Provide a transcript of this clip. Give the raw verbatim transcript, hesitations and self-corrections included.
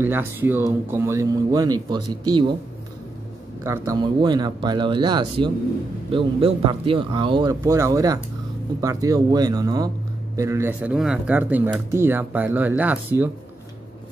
Lazio un comodín muy bueno y positivo. Carta muy buena para el lado del Lazio. Veo un, veo un partido ahora, por ahora, un partido bueno, ¿no? Pero le salió una carta invertida para el lado del Lazio.